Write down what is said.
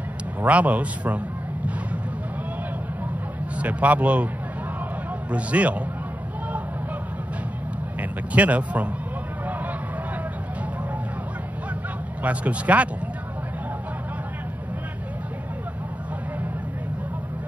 Ramos from Sao Paulo, Brazil, and McKenna from Glasgow, Scotland.